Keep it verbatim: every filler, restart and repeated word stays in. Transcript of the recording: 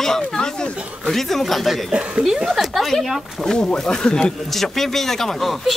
リズム感だけやけ。リズム感だけ。師匠ピンピンで我慢。